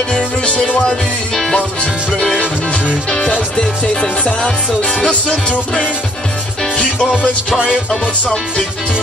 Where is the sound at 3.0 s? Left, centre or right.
Left.